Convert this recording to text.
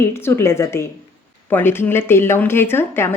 पीठ चुरले जाते. पॉलिथिनला तेल लावून घ्यायचं, त्यामध्ये.